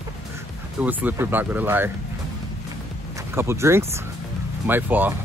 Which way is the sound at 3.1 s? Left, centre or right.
Centre.